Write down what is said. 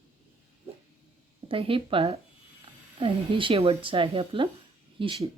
आता हे शेवटचं आहे आपलं. ही.